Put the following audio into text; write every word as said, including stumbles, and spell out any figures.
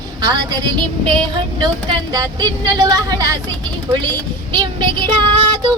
ಆದರೆ ನಿಂಬೆ ಹಣ್ಣು ಕಂದ ತಿನ್ನಲು ಬಹಳ ಸಿಹಿ ಹುಳಿ. ನಿಂಬೆ ಗಿಡ.